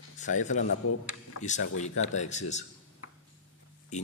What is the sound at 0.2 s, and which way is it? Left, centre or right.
Speech, left.